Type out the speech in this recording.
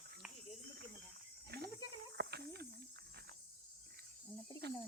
എന്നെ പിടിക്കണ്ട.